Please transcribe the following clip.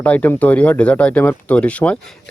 Item তৈরি হয়, dessert আইটেমের তৈরির সময়।